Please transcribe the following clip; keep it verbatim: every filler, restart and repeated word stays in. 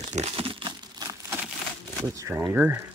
A little bit stronger.